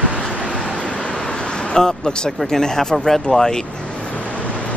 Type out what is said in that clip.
Oh, looks like we're going to have a red light.